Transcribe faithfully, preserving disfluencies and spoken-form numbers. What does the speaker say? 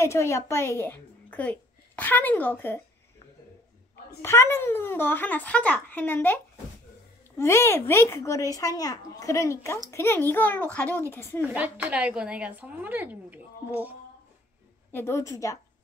저희 아빠에게 그 파는 거 그 파는 거 하나 사자 했는데 왜, 왜 그거를 사냐? 그러니까 그냥 이걸로 가져오게 됐습니다. 그럴 줄 알고 내가 선물을 준비해. 뭐, 야, 너 주자.